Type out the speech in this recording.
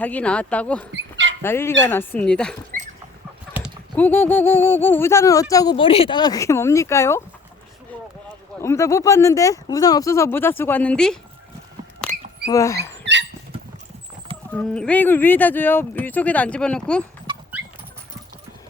닭이 나왔다고 난리가 났습니다. 고고고고고고. 우산은 어쩌고 머리에다가 그게 뭡니까요? 어머, 나 못 봤는데 우산 없어서 모자 쓰고 왔는데. 와. 왜 이걸 위에다 줘요? 속에다 안 집어넣고?